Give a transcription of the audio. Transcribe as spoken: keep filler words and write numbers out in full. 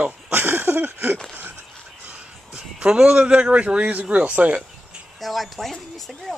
For more than a decoration, we're gonna use the grill. Say it. No, I plan to use the grill.